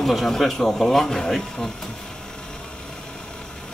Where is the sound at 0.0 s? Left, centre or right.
Centre.